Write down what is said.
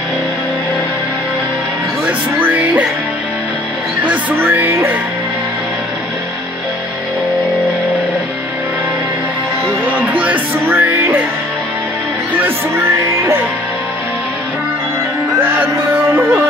Glycerine, glycerine, glycerine, glycerine, Bad moon.